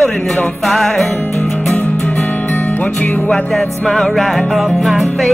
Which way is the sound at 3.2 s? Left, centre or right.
Centre.